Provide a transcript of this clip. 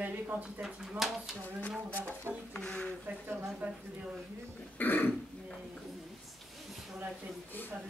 Évaluer quantitativement sur le nombre d'articles et le facteur d'impact des revues, mais sur la qualité, enfin, je